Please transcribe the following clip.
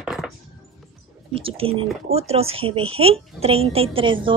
Y aquí tienen otros GBG, $33.